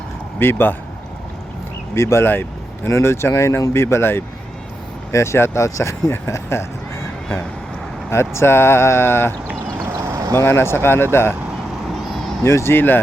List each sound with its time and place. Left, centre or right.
0.3 s speech: left
2.0 s speech: left
8.1 s speech: left
10.4 s speech: left
12.0 s vehicle: centre
12.4 s speech: left